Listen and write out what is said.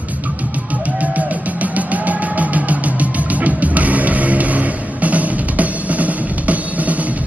(no speech)